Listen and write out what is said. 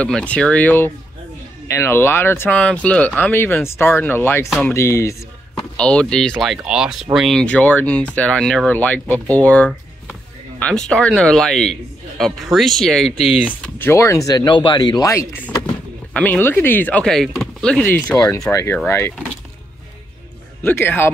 Material. And a lot of times, look, I'm even starting to like some of these old, these like Offspring Jordans that I never liked before. I'm starting to like appreciate these Jordans that nobody likes. I mean, look at these. Okay, look at these Jordans right here, right? Look at how